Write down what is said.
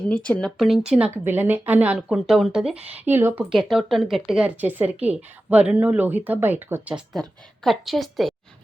చిన్నప్పటి నుంచి నాకు విలనే అని అనుకుంటూ ఉంటుంది. ఈలోపు గెట్ అవుట్ అని గట్టిగా అరిచేసరికి వరుణ్, లోహిత బయటకు వచ్చేస్తారు. కట్ చేస్తే.